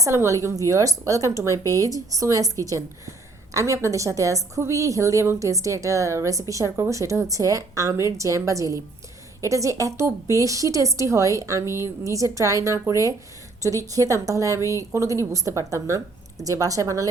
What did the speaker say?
আসসালামু আলাইকুম viewers, welcome to my page Sumaiya's kitchen. আমি আপনাদের সাথে আজ খুবই হেলদি এবং টেস্টি একটা রেসিপি শেয়ার করব, সেটা হচ্ছে আমের জ্যাম বা জেলি। এটা যে এত বেশি টেস্টি হয়, আমি নিজে ট্রাই না করে যদি খেতাম তাহলে আমি কোনোদিনই বুঝতে পারতাম না যে বাসায় বানালে।